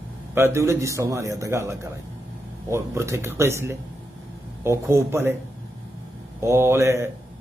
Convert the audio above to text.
Baa dowladdii Soomaaliya dagaal la galay, oo Burtuqiis leh, oo Kuuba leh, oo leh.